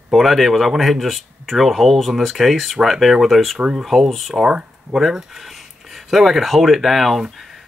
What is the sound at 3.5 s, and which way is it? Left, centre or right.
Speech, centre.